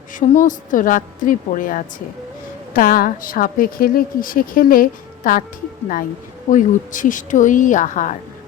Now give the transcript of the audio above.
সমস্ত রাত্রি পড়ে আছে। তা সাপে খেলে কিসে খেলে তা ঠিক নাই, ওই উচ্ছিষ্টই আহার।